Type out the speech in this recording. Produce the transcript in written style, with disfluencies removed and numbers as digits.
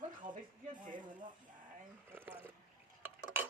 มันเข้าไปเยี่ยนเฉเหมือนว่า หลายแต่ก่อน